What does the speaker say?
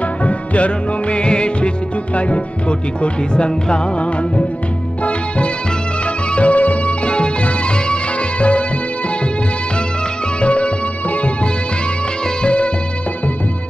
चरणों में शीश झुकाए कोटि कोटि संतान।